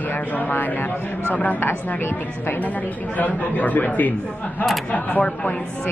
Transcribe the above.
Romana. Sobrang taas na ratings ito. Ilan na ratings ito? 4.15. 4.6.